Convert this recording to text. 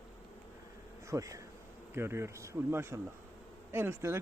Full. Görüyoruz. Full maşallah. En üstte de.